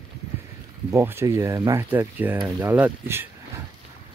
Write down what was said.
Bog'chaga, maktabga, davlat ish.